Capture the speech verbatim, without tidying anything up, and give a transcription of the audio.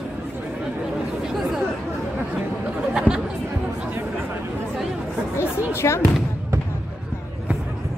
Էս ինչ ա։